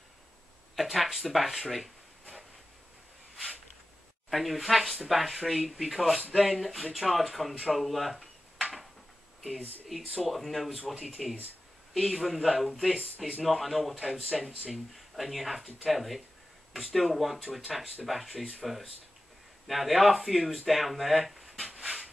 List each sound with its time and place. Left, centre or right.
0.7 s speech: centre
1.6 s a sound: centre
4.3 s speech: centre
9.8 s speech: centre
13.9 s speech: right
14.7 s speech: centre
21.7 s dog: right